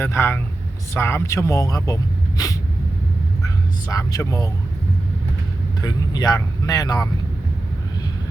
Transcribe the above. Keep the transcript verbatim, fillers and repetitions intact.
ดินทาง สาม ชั่วโมงครับผม สาม ชั่วโมง ถึงอย่างแน่นอน